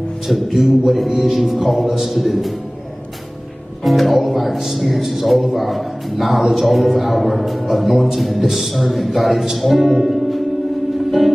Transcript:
To do what it is you've called us to do. That all of our experiences, all of our knowledge, all of our anointing and discernment, God, it's all.